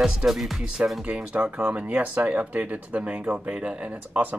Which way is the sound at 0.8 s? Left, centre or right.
Right.